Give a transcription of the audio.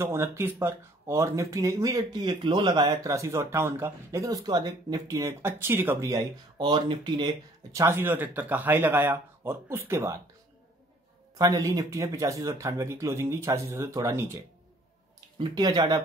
पर और निफ्टी ने इमीडिएटली एक लो लगाया 8358 का, लेकिन उसके बाद एक निफ्टी ने एक अच्छी रिकवरी आई और निफ्टी ने 8678 का हाई लगाया और उसके बाद फाइनली निफ्टी ने 8598 की क्लोजिंग दी, 8600 से थोड़ा नीचे। निफ्टी का चार्ट।